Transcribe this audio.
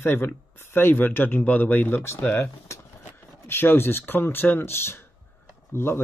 Favourite, judging by the way he looks there. Shows his contents. Love.